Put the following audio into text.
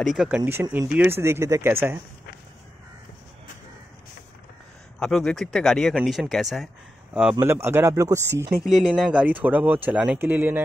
गाड़ी का condition interior से देख लेते हैं कैसा है। आप लोग देख सकते हैं गाड़ी का कंडीशन कैसा है। मतलब अगर आप लोग को सीखने के लिए लेना है गाड़ी, थोड़ा बहुत चलाने के लिए लेना है।